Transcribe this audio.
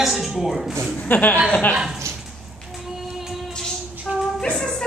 Message board. This is